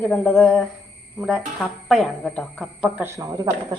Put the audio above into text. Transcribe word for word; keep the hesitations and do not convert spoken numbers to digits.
ഇടേണ്ടത് നമ്മുടെ കപ്പയാണ് കേട്ടോ. കപ്പ കഷ്ണം, ഒരു കപ്പ കഷ്ണം.